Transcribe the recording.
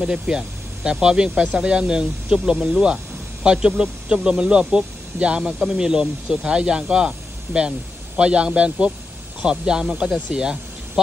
ไม่ได้เปลี่ยน แต่พอวิ่งไปสักระยะหนึ่งจุบลมมันรั่ว พอจุบลมมันรั่วปุ๊บยางมันก็ไม่มีลม สุดท้ายยางก็แบน พอยางแบนปุ๊บขอบยางมันก็จะเสียพอ